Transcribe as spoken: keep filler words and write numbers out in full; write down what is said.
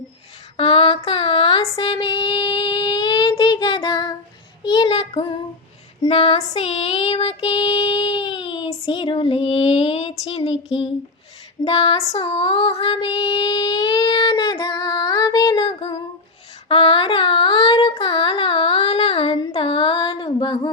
ఆకాశమే దిగదా ఇలకు నా సేవకే సిరులే చిలికి, దాసోహమే అనదా వెలుగు ఆరారు కాలాల అందాలు బహు.